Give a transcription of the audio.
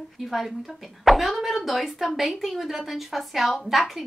E vale muito a pena. O meu número 2 também tem um hidratante facial da Clinique.